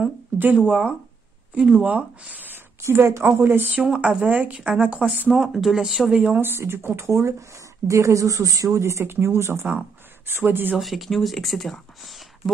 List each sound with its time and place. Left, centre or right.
0.6 s speech: centre
2.8 s a woman's voice: right
3.8 s speech: centre
5.3 s speech: centre
6.4 s a woman's voice: right
10.8 s speech: centre